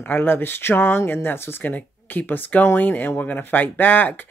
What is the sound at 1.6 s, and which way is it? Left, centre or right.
Speech, left.